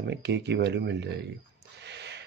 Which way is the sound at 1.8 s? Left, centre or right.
Right.